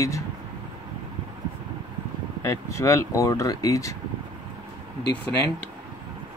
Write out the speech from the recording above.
Actual order is different.